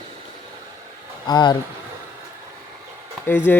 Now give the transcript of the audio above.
আর এই যে।